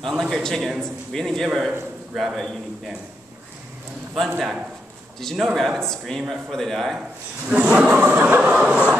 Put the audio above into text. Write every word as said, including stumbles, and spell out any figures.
Unlike our chickens, we didn't give our rabbit a unique name. Fun fact, did you know rabbits scream right before they die?